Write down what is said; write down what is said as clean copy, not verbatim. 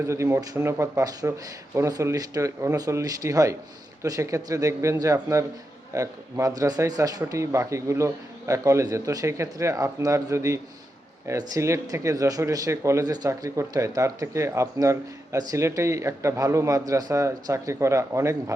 যদি মোট শূন্যপদ 539টি হয়, তো সেক্ষেত্রে দেখবেন যে আপনার মাদ্রাসায় 400টি, বাকিগুলো কলেজে। তো সেই ক্ষেত্রে আপনার যদি সিলেট থেকে যশোর এসে কলেজে চাকরি করতে হয়, তার থেকে আপনার সিলেটেই একটা ভালো মাদ্রাসা চাকরি করা অনেক ভালো।